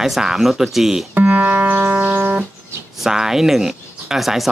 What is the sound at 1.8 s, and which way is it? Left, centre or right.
Music, right.